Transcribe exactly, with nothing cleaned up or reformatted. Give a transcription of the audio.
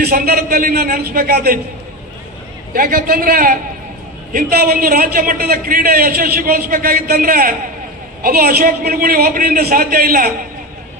ಈ ಸಂದರ್ಭದಲ್ಲಿ ನಾನು ನೆನೆಸ್ಬೇಕಾದೈತಿ. ಯಾಕಂತಂದ್ರೆ ಇಂಥ ಒಂದು ರಾಜ್ಯ ಮಟ್ಟದ ಕ್ರೀಡೆ ಯಶಸ್ವಿಗೊಳಿಸ್ಬೇಕಾಗಿತ್ತಂದ್ರೆ ಅದು ಅಶೋಕ್ ಮನಗೂಳಿ ಒಬ್ಬರಿಂದ ಸಾಧ್ಯ ಇಲ್ಲ.